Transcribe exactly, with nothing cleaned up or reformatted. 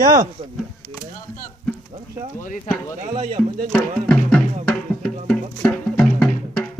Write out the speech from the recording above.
وري.